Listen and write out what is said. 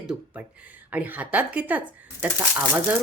दुप्पट. आणि हातात घेताच त्याचा आवाजावर.